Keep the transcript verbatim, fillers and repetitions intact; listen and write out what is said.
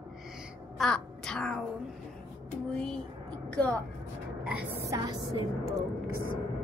At town, we got assassin bugs.